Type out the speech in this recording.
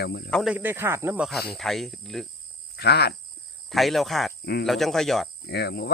เอาได้คาดนำบ่ครับนี่ไถหรือ คาด ไถแล้วคาด เราจังค่อยหยอด เออ มื้อ